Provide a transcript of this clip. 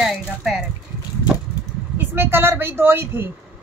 आएगा पैरेट। इसमें कलर भाई दो ही थे।